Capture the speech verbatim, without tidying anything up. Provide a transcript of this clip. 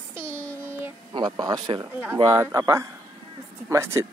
Pasir. Buat pasir. Enggak. Buat apa? Masjid. Masjid.